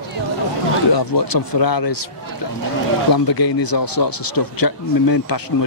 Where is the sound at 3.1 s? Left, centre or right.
Left.